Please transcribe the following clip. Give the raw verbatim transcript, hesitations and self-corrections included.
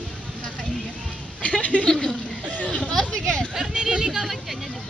Kakainggit. Oh, sige. Pero nililigawan ka niya, di ba?